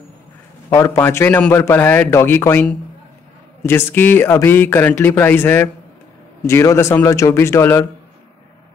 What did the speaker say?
और पाँचवें नंबर पर है डॉगी कॉइन, जिसकी अभी करंटली प्राइस है $0.24।